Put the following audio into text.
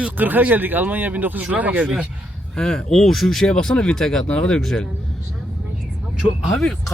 1940'a geldik. Almanya 1940'a geldik. He. Oo, şu şeye baksana, Wintergarten'a ne kadar güzel. Çok abi.